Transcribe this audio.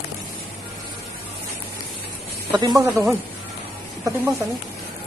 Patimbang sa to, hoy. Patimbang sa ni.